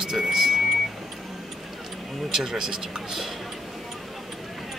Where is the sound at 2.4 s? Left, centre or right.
Right.